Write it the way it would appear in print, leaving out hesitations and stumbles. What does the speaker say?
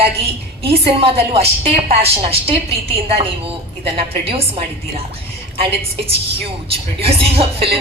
ಹಾಗಾಗಿ ಈ ಸಿನಿಮಾದಲ್ಲೂ ಅಷ್ಟೇ ಪ್ಯಾಷನ್, ಅಷ್ಟೇ ಪ್ರೀತಿಯಿಂದ ನೀವು ಇದನ್ನ ಪ್ರೊಡ್ಯೂಸ್ ಮಾಡಿದ್ದೀರಾ, and it's huge producing a film.